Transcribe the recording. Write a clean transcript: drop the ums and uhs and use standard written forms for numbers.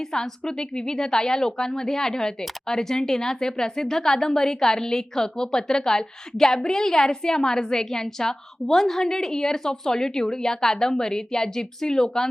सांस्कृतिक विविधता या लोकांमध्ये आढळते. अर्जेंटिनाचे प्रसिद्ध कादंबरीकार, लेखक व पत्रकार गॅब्रिएल गॅर्सिया मार्झेक यांच्या 100 years of solitude या कादंबरीत या जिप्सी लोकांचा.